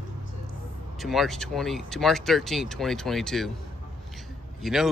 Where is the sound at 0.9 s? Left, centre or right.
Centre.